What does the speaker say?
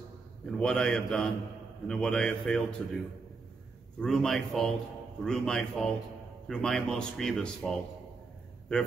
in what I have done and in what I have failed to do. Through my fault, through my fault, through my most grievous fault.